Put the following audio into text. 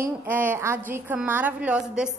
A dica maravilhosa desse